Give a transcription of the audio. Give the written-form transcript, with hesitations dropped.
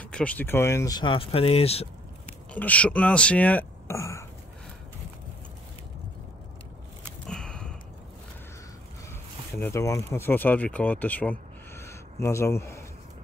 Crusty coins, half pennies. I've got something else here. Another one. I thought I'd record this one. And as I'm